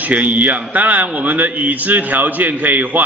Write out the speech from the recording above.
全一样。当然，我们的已知条件可以换。